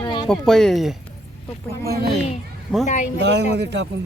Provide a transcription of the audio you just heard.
पपई आहे हे. मग? डाळीमध्ये टाकून.